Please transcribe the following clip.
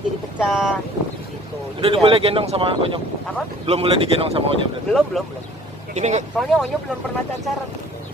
Jadi pecah gitu. Udah boleh gendong sama Onyok? Apa? Belum boleh digendong sama Onyok berarti? Belum. Ini nggak? Soalnya Onyo belum pernah cacar.